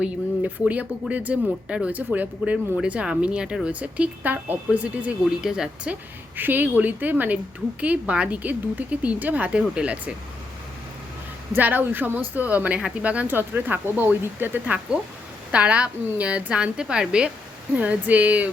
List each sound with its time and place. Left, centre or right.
0.0 s speech: centre
5.2 s a woman's voice: centre
5.9 s speech: right
11.5 s speech: right
15.5 s a woman's voice: centre